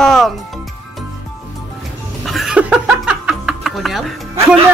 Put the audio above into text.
Cornell? Cornell.